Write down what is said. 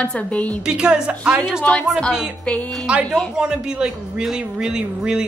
Wants a baby. Because I just don't want to be baby. I don't want to be like really, really, really